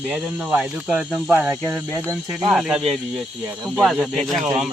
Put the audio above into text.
બે દન નો વાયદો કરે તમે પાછા કે બે દન શેરી. પાછા 2 દિવસ યાર. શું પાછા 2 દન?